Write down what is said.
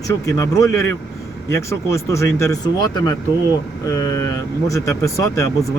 І на бройлерів. Якщо когось теж інтересуватиме, то можете писати або дзвонити.